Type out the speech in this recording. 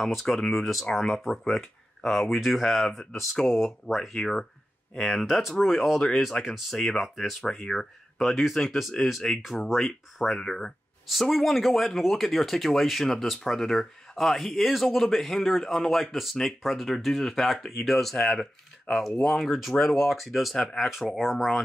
Let's go ahead and move this arm up real quick. We do have the skull right here, and that's really all there is I can say about this right here. But I do think this is a great Predator. So we want to go ahead and look at the articulation of this Predator. He is a little bit hindered, unlike the Snake Predator, due to the fact that he does have longer dreadlocks. He does have actual armor on.